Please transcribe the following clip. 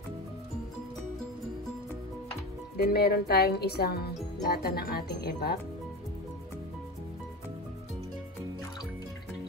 Then meron tayong isang lata ng ating evap.